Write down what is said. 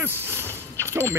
Don't.